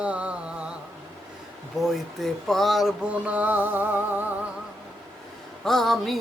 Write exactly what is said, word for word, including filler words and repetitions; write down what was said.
বইতে পারবো না আমি।